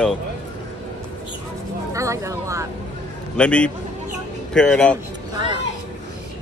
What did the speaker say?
I like that a lot. Let me pair it up.